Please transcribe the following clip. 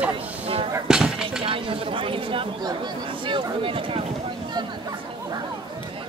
Zilver met een gouden.